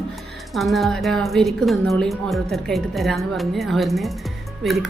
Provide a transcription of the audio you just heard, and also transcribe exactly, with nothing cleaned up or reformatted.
അന്ന് വെരിക്ക് നിന്നോളിയും ഓരോരുത്തർക്കായിട്ട് തരാമെന്ന് പറഞ്ഞ് അവരിനെ വെരിക്ക്.